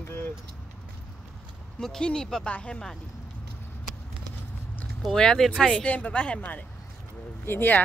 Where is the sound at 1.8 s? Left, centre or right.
Centre.